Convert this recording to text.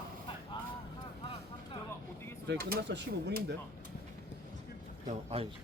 저기 끝났어. 15분인데. 야, 아니.